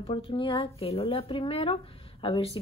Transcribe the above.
Oportunidad, que él lo lea primero, a ver si.